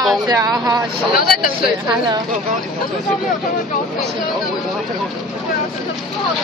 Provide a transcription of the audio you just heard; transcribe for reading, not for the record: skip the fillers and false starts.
好好，然后再等水车。 Hello。